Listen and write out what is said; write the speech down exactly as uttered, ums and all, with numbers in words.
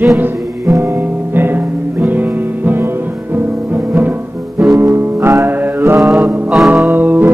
Gypsy in me. I love all.